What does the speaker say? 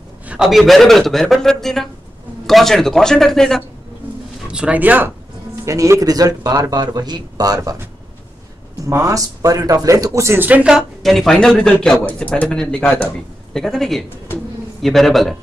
अब ये वेरिएबल है तो वेरिएबल रख देना, कांस्टेंट है तो कांस्टेंट रख देना। सुनाई दिया? यानी एक रिजल्ट बार बार वही बार बार। Mass per unit of length उस इंस्टेंट का, यानी फाइनल रिजल्ट क्या हुआ, इससे पहले मैंने लिखा था, अभी लिखा था ना, ये वेरिएबल है।